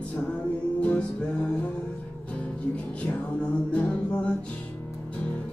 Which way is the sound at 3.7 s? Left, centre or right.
Centre.